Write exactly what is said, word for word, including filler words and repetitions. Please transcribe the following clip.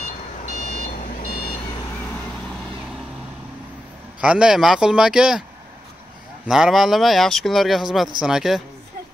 Qanday, ma'qulmi aka? Normalmi? Yaxshi kunlarga xizmat qilsin aka.